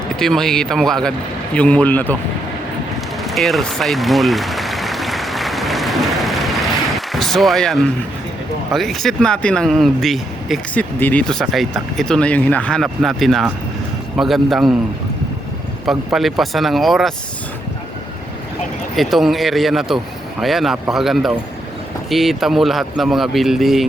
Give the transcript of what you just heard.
Ito yung makikita mo kaagad, yung mall na to. Airside Mall. So ayan, pag exit natin ng D, exit D dito sa Kai Tak, ito na yung hinahanap natin na magandang pagpalipasan ng oras. Itong area na to. Ayan, napakaganda oh. Kita mo lahat ng mga building.